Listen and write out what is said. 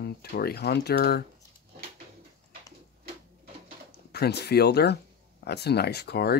Torii Hunter. Prince Fielder. That's a nice card.